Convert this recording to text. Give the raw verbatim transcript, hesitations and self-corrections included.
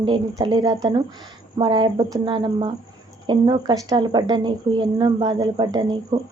నీ తలరాతను రాయబోతున్నానమ్మా. ఎన్నో కష్టాలు పడ్డ నీకు, ఎన్నో బాధలు పడ్డ నీకు.